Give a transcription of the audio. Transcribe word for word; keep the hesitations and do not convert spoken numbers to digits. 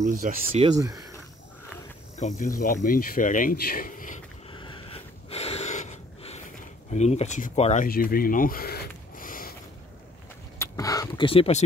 Luz acesa, que é um visual bem diferente. Mas eu nunca tive coragem de vir, não. Porque sempre assim.